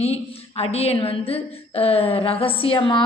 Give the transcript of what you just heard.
அடியேன் வந்து ரகசியமாக.